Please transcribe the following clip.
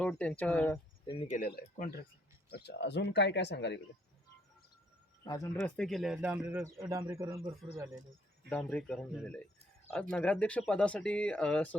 Road त्यांनी केलेला आहे. कॉन्ट्रॅक्ट. अच्छा, अजून काय काय सांगाल इकडे? अजून रस्ते केले आहेत, डांबरीकरण भरपूर झालेले आहे. डांबरीकरण झालेलं आहे. आज नगराध्यक्ष पदासाठी.